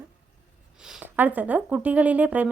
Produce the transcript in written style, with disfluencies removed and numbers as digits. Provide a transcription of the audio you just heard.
അടുത്തത് കുട്ടികളിലെ